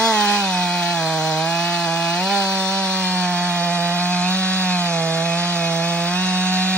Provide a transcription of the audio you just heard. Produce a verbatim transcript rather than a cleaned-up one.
(no speech)